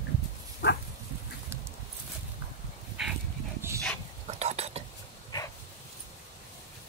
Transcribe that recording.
Кто тут?